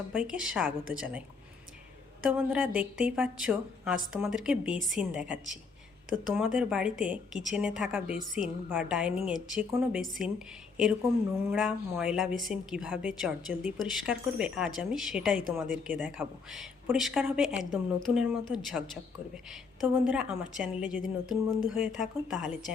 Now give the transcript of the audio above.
সবাইকে স্বাগত জানাই। তো বন্ধুরা, দেখতেই পাচ্ছ আজ তোমাদেরকে বেসিন দেখাচ্ছি। তো তোমাদের বাড়িতে কিচেনে থাকা বেসিন বা ডাইনিংয়ের যে কোনো বেসিন, এরকম নোংরা ময়লা বেসিন কিভাবে চটজলদি পরিষ্কার করবে আজ আমি সেটাই তোমাদেরকে দেখাবো। পরিষ্কার হবে একদম নতুনের মতো ঝকঝক করবে। তো বন্ধুরা, আমার চ্যানেলে যদি নতুন বন্ধু হয়ে থাকো তাহলে